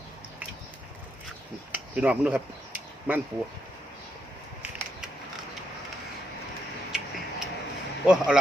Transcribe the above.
พี่น้องมึงดูครับ มันปู โอ้ เอาละ